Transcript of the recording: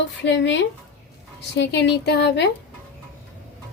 ফ্লেমে সেঁকে নিতে হবে।